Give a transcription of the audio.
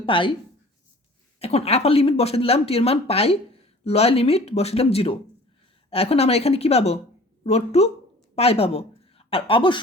পাই। এখন আপার লিমিট বসে দিলাম টি এর মান পাই, লোয়ার লিমিট বসে দিলাম 0। এখন আমরা এখানে কী পাবো? √2 পাই পাবো। আর অবশ্যই।